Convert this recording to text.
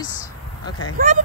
Okay.